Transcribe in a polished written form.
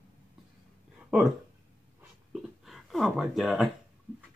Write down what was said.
Hold on. Oh my God.